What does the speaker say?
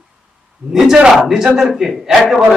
নিজেরা নিজেদেরকে একেবারে।